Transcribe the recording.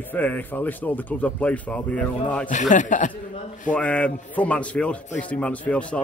Fair, if I list all the clubs I've played for, I'll be here all night, to be honest. But from Mansfield, based in Mansfield, started.